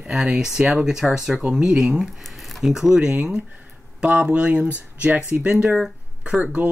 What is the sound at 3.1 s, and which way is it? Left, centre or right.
Speech, centre.